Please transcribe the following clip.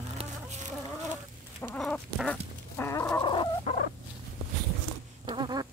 (no speech)